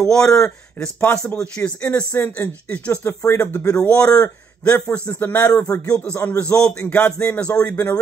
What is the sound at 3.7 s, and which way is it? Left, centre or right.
A man's voice, centre.